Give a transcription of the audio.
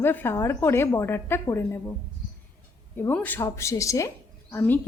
Flower করে বর্ডারটা করে নেব। এবং সব শেষে আমি